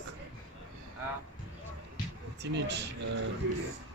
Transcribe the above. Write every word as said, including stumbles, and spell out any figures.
Teenage. Uh,